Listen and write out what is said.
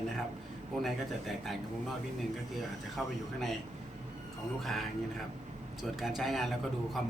นะครับ วงในก็จะแตกต่างจากวงนอกนิดนึงก็คืออาจจะเข้าไปอยู่ข้างใน ของลูกค้าอย่างนี้นะครับ ส่วนการใช้งานแล้วก็ดูความ